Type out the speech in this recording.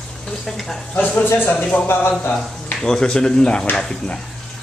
Mas prinsesa, di pa kumakanta. O, susunod na, malapit na.